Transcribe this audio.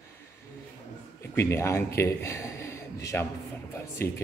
E quindi anche, diciamo, far sì che